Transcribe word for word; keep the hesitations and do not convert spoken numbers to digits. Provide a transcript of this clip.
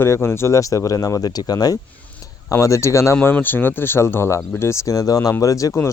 এখনই চলে আসতে পারেন আমাদের ঠিকানায়। আমাদের ঠিকানা ময়মনসিংহ ত্রিশাল ধলা। ভিডিও স্ক্রিনে দেওয়া নাম্বারে যে কোনো।